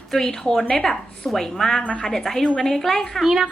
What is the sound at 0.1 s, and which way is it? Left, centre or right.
A woman's voice, centre.